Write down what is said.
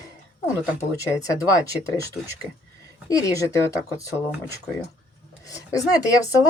Ну, воно там виходить 2 чи 3 штучки. І ріжете отак от соломочкою. Ви знаєте, я в салат.